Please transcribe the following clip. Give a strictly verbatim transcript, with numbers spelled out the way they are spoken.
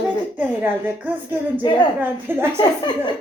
Gitti herhalde. Kız gelince yaprağın telaşesi.